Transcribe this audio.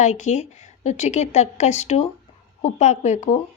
ಹಾಕಿ ರುಚಿಗೆ ತಕ್ಕಷ್ಟು ಉಪ್ಪು ಹಾಕಬೇಕು.